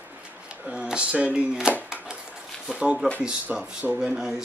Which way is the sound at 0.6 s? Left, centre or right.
Centre.